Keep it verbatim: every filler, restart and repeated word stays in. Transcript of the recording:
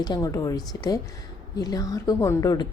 അങ്ങോട്ട് ഒഴിച്ചിട്ട് എല്ലാവർക്കും കൊണ്ടു കൊടുക്കുക.